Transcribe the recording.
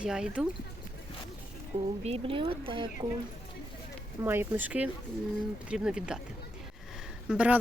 Я йду у бібліотеку. Маю книжки, потрібно віддати. Брала.